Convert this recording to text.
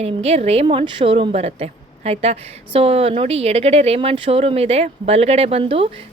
ನಿಮಗೆ ರೇಮಾಂಡ್ ಶೋರೂಮ್ ಬರುತ್ತೆ, ಆಯಿತಾ? ಸೊ ನೋಡಿ, ಎಡಗಡೆ ರೇಮಾಂಡ್ ಶೋರೂಮ್ ಇದೆ, ಬಲಗಡೆ ಬಂದು.